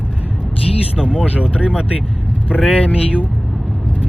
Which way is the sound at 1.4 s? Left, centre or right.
Right.